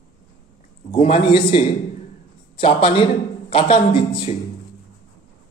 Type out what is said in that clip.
গুমানি এসে চাপানের কাটান দিচ্ছে।